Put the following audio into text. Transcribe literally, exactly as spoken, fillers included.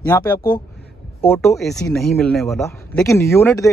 यहाँ पे आपको ऑटो एसी नहीं मिलने वाला, लेकिन यूनिट देख।